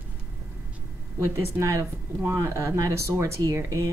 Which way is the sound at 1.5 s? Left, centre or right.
Right.